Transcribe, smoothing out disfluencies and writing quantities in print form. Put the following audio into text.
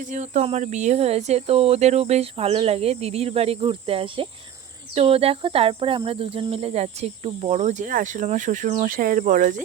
যেহেতু আমার বিয়ে হয়েছে, তো ওদেরও বেশ ভালো লাগে দিদির বাড়ি ঘুরতে আসে। তো দেখো তারপরে আমরা দুজন মিলে যাচ্ছি একটু বড়জে, আসলে আমার শ্বশুরমশাইয়ের বড়জে।